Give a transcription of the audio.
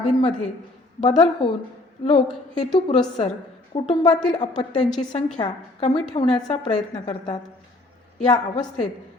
बाबींमध्ये बदल होऊन लोक हेतुपुरस्सर कुटुंबातील अपत्यांची संख्या कमी ठेवण्याचा प्रयत्न करतात. या अवस्थेत.